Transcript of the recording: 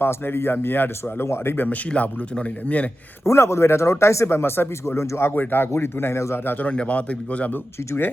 Personally ရမြင်ရတယ်ဆိုတာလုံးဝအတိတ်ပဲမရှိလာဘူးလို့ကျွန်တော်အနေနဲ့မြင်တယ်။ခုနကပြောသလိုပဲဒါကျွန်တော်တို့တိုက်စစ်ပိုင်းမှာ set piece ကိုအလွန်ကျွံအားကိုးတယ်ဒါဂိုးတွေသွင်းနိုင်တဲ့ဥစ္စာဒါကျွန်တော်အနေနဲ့ဘာမှသိပြီးပြောစရာမလိုချီကျူးတယ်။